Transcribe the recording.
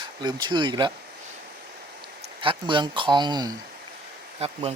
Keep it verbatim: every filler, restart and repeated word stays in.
ลืมชื่ออีกแล้ว ทักเมืองคอง ทักเมือง